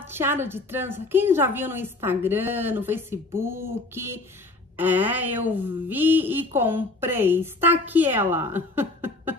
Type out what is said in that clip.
Tiara de trança, quem já viu no Instagram, no Facebook? É, eu vi e comprei. Está aqui ela.